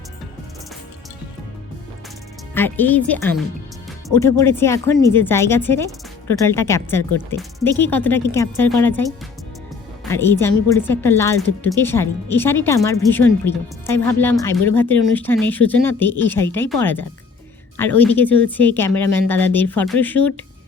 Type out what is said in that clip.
আর এই যে আমি উঠে পড়েছি এখন নিজের জায়গা ছেড়ে টোটালটা ক্যাপচার করতে, দেখি কতটা কি ক্যাপচার করা যায়। আর এই যে আমি পরেছি একটা লাল টুকটুকে শাড়ি, এই শাড়িটা আমার ভীষণ প্রিয়, তাই ভাবলাম আইবুড়ো ভাতের অনুষ্ঠানের সূচনাতে এই শাড়িটাই পরা যাক। আর ওইদিকে চলছে ক্যামেরাম্যান দাদাদের ফটোশ্যুট।